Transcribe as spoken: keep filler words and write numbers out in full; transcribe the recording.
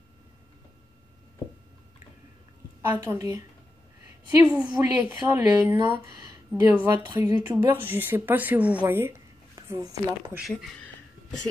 Attendez. Si vous voulez écrire le nom de votre youtubeur, je sais pas si vous voyez, je vais vous l'approcher. C'est